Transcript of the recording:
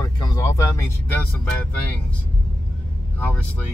It comes off. I mean, she does some bad things. Obviously.